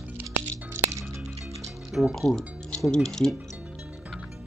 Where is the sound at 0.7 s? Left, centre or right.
Right.